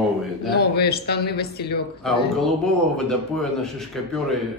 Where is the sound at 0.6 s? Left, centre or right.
Left.